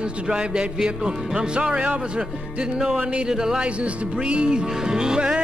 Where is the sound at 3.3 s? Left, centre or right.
Centre.